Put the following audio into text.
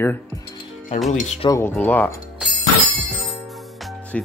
Here, I really struggled a lot. See,